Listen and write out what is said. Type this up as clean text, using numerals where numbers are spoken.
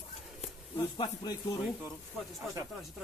Scoate proiectorul. Scoate, scoate, trage, trage.